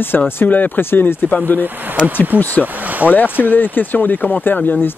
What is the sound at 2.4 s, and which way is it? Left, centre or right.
Speech, left.